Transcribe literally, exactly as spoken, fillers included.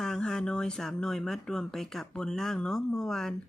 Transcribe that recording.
ทางฮานอยสามนอยมัดรวมไปกับบนล่างเนาะเมื่อวาน